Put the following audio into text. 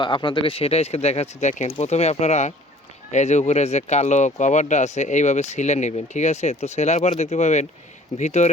আপনাদেরকে সেটাই আজকে দেখাচ্ছি। দেখেন, প্রথমে আপনারা এই যে উপরে যে কালো কভারটা আছে এইভাবে ছিলে নেবেন, ঠিক আছে? তো সেলার পর দেখতে পাবেন ভিতরে।